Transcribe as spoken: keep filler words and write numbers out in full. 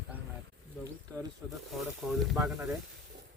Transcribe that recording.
काय माहित. बघू, तरी सुद्धा थोडं खोदून बघणार आहे.